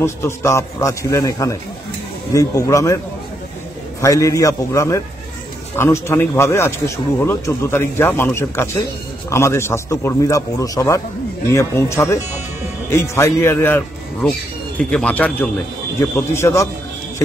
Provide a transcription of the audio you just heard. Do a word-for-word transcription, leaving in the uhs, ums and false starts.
সমস্ত স্টাফরা ছিলেন এখানে। যেই প্রোগ্রামের ফাইলেরিয়া প্রোগ্রামের আনুষ্ঠানিকভাবে আজকে শুরু হলো। চোদ্দ তারিখ যা মানুষের কাছে আমাদের স্বাস্থ্যকর্মীরা পৌরসভার নিয়ে পৌঁছাবে। এই ফাইলেরিয়ার রোগ থেকে বাঁচার জন্য যে প্রতিষেধক।